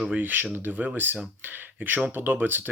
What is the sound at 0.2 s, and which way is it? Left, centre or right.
Speech, right.